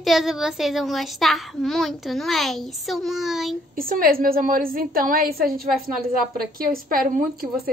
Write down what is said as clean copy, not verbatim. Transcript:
Certeza vocês vão gostar muito, não é isso, mãe? Isso mesmo, meus amores. Então é isso, a gente vai finalizar por aqui. Eu espero muito que vocês